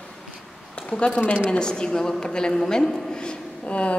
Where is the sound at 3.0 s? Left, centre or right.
Left.